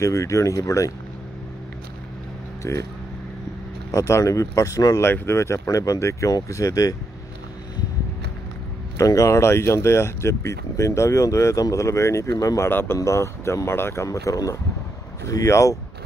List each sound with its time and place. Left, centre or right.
0.0 s speech: left
2.7 s speech: left
3.9 s speech: left
5.0 s speech: left
8.9 s speech: left
12.6 s speech: left